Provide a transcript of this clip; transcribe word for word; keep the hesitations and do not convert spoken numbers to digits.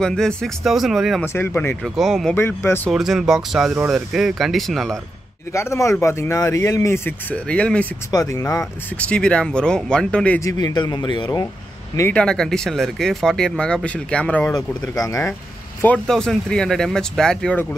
வந்து six thousand வரையும் நம்ம சேல் பண்ணிகிட்ருக்கோம். Mobile plus original box சார்ஜரோடு இருக்குது. கண்டிஷன் நல்லாயிருக்கும். இதுக்கு அடுத்த மாடல் பார்த்தீங்கன்னா Realme six. Realme six பார்த்தீங்கன்னா six GB RAM வரும். One twenty eight G B internal memory வரும். நீட்டான கண்டிஷனில் இருக்குது. Forty eight mega pixel கேமராவோட கொடுத்துருக்காங்க. Four thousand three hundred m A h பேட்டரியோட.